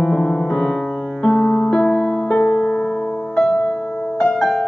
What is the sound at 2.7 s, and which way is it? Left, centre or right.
Music, centre.